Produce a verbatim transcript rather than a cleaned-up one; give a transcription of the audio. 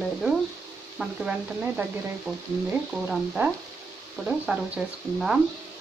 లేదు, మనకి వెంటనే దగ్గర అయిపోతుంది కూర అంతా. ఇప్పుడు సర్వ్ చేసుకుందాం.